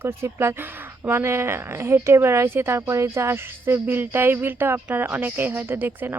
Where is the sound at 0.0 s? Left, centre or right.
Right.